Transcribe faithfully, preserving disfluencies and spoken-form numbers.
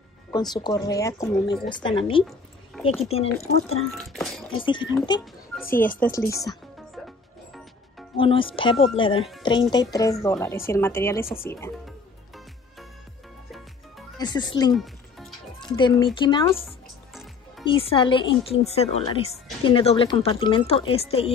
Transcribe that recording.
Con su correa como me gustan a mí. Y aquí tienen otra. ¿Es diferente? Sí, esta es lisa. O no, es pebbled leather. treinta y tres dólares. Y el material es así, vean. Es sling de Mickey Mouse. Y sale en quince dólares. Tiene doble compartimento este y